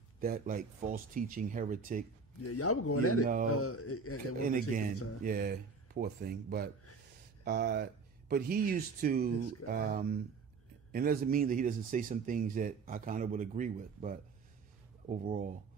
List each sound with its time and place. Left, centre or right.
0.2 s speech: right
2.4 s speech: left
4.5 s speech: right